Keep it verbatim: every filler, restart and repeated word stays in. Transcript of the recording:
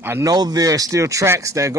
I know there are still tracks that go.